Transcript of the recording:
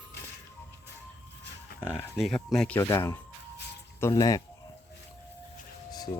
นี่ครับแม่เขียวด่าง ต้นแรก